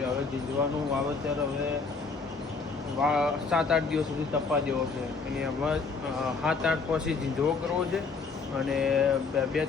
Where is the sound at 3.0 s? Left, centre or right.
Centre.